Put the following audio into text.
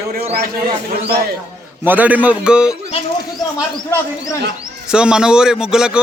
మొదటి ముగ్గు. సో మన ఊరి ముగ్గులకు.